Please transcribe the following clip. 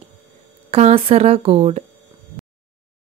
Kasaragod.